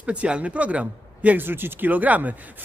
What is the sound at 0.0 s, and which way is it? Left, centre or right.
A man's voice, centre.